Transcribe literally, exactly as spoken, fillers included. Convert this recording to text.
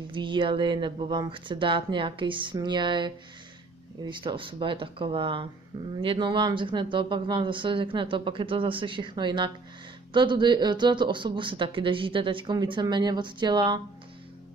Vyvíjeli, nebo vám chce dát nějaký směr, když ta osoba je taková. Jednou vám řekne to, pak vám zase řekne to, pak je to zase všechno jinak. Tuhletu osobu se taky držíte teď víceméně od těla.